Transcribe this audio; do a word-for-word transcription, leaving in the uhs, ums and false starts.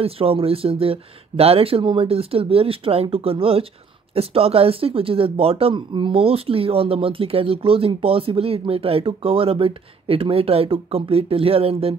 Strong resistance there. Directional movement is still bearish, trying to converge. Stochastic, which is at bottom mostly on the monthly candle closing, possibly it may try to cover a bit, it may try to complete till here and then.